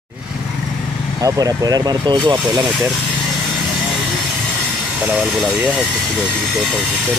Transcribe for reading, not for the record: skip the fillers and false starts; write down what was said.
Ah, para poder armar todo eso, para poderla meter. Está la válvula vieja, este estilo de todo para.